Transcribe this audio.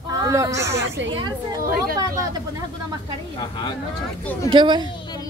O para cuando te pones alguna mascarilla. Ajá. ¿Qué fue?